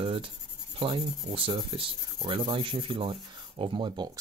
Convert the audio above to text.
Third plane or surface or elevation, if you like, of my box.